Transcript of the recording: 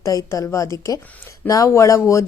ಇತ್ತಲ್ವಾ, ಅದಕ್ಕೆ ನಾವು ಒಳಗೆ ಹೋದ್ವಿ.